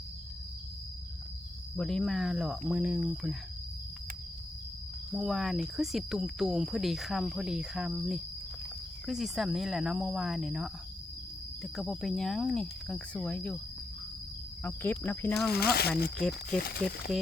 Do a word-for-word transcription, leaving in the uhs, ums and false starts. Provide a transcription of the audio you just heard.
บ่ได้มาเลาะมือหนึงพุ่นน่ะ เมื่อวานนี่คือสิตุ่มๆพอดีคำพอดีคำนี่ คือสิซ้ำนี่แหละเนาะเมื่อวานนี่เนาะ แต่ก็บ่เป็นหยังนี่กำลังสวยอยู่ เอาเก็บเนาะพี่น้องเนาะบัดนี้เก็บเก็บเก็บเก็บ